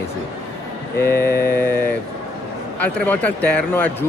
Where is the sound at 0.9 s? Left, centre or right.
Centre.